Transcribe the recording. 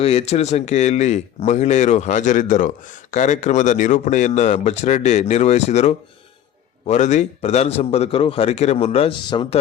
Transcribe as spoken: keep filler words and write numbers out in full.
ಹೆಚ್ಚಿನ ಸಂಖ್ಯೆಯಲ್ಲಿ ಮಹಿಳೆಯರು ಹಾಜರಿದ್ದರು. ಕಾರ್ಯಕ್ರಮದ ನಿರೂಪಣೆಯನ್ನು ಬಚ್ಚರೆಡ್ಡಿ ನಿರ್ವಹಿಸಿದರು. ವರದಿ ಪ್ರಧಾನ ಸಂಪಾದಕರು ಹರಿಕೆರೆ ಮುನ್ರಾಜ್, ಸಮತಾ.